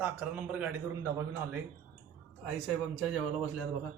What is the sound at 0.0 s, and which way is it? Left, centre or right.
Speech, centre.